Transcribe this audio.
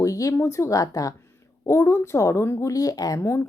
বইয়ে মজু গাতা। অরুণ চরণ গুলিয়ে এমন।